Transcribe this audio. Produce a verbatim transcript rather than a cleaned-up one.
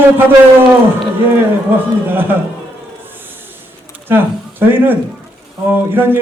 파도. 예, 고맙습니다. 자, 저희는 어, 이런.